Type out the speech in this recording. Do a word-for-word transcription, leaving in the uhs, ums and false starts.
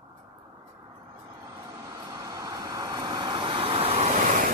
(no speech)